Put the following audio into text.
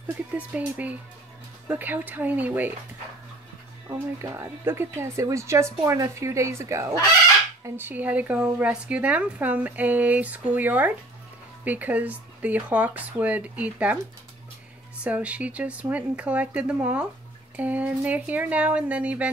Look at this baby. Look how tiny. Wait. Oh my God. Look at this. It was just born a few days ago. And she had to go rescue them from a schoolyard because the hawks would eat them. So she just went and collected them all. And they're here now. And then eventually